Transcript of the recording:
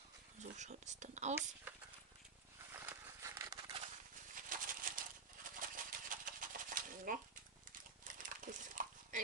So schaut es dann aus. Ja. Das ist